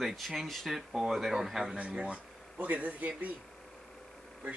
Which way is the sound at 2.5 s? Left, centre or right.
Right.